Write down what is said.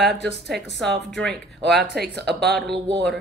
I just take a soft drink or I take a bottle of water.